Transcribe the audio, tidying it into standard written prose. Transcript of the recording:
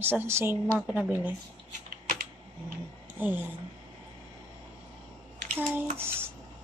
Basta sa Save More ko nabili. Ayan. Nice.